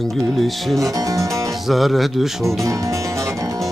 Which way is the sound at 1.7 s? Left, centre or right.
Centre.